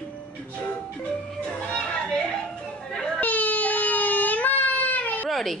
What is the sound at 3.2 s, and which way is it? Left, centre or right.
Baby cry, left.